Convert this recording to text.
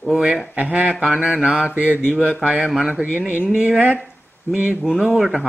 ඔය ඇහැ, කන, නාසය, දිව, කය, මනස කියන එන්නේ වැත් මේ ගුණ වලට.